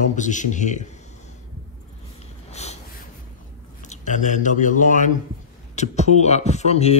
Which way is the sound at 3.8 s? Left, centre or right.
Left.